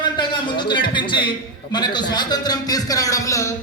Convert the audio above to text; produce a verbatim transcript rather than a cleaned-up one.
ముందుకు నడిపించి మనకు స్వాతంత్రం తీసుకురావడంలో.